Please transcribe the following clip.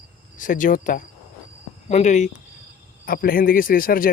सज्ज होता. मंडळी, आपल्या हिंदकेसरी सर्जा.